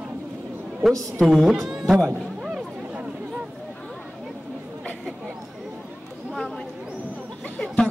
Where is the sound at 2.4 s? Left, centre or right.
Centre.